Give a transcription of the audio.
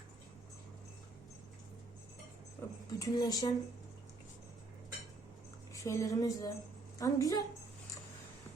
Bütünleşen şeylerimizle. Yani güzel.